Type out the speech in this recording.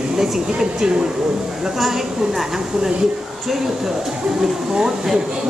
ในสิ่งที่เป็นจริง แล้วก็ให้คุณอ่ะทางคุณอ่ะหยุดช่วยหยุดเถอะหยุดโพสต์หยุด